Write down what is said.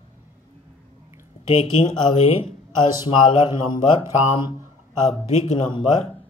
Taking away a smaller number from a big number.